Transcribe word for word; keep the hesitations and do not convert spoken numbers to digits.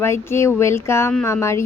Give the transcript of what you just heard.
সবাইকে welcome আমার।